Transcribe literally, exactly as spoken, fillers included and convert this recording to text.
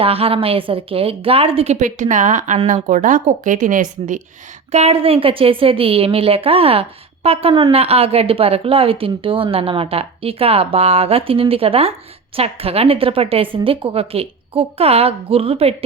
ఆహారం అయ్యేసరికి గాడిదకి పెట్టిన అన్నం కూడా కుక్కే తినేసింది. గాడిద ఇంకా చేసేది ఏమీ లేక పక్కనున్న ఆ గడ్డి పరకలు అవి తింటూ ఉందన్నమాట. ఇక బాగా తినింది కదా, చక్కగా నిద్ర పట్టేసింది కుక్కకి. కుక్క గుర్రు పెట్టి.